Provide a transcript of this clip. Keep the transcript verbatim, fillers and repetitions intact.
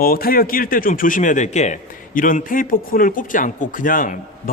어, 타이어 끼울 때 좀 조심해야 될 게 이런 taper cone을 꼽지 않고 그냥.